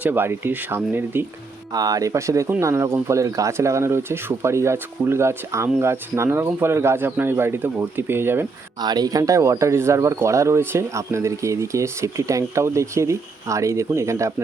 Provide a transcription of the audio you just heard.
বাড়িটির সামনের দিক। আর এপাশে দেখুন নানা রকম ফলের গাছ লাগানো রয়েছে, সুপারি গাছ, কুল গাছ, আম গাছ, নানা রকম ফলের গাছ আপনার এই বাড়িটিতে ভর্তি পেয়ে যাবেন। আর এইখানটায় ওয়াটার রিজার্ভার করা রয়েছে। আপনাদেরকে এদিকে সেফটি ট্যাঙ্কটাও দেখিয়ে দিই। আর এই দেখুন এখানটা আপনার।